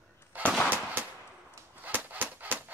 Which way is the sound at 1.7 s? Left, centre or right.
Right.